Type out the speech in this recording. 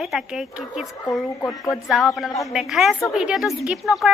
তাকে কি কি কৰোঁ, ক'ত ক'ত যাওঁ, আপোনালোকক দেখাই আছোঁ। ভিডিঅ'টো স্কিপ নকৰা।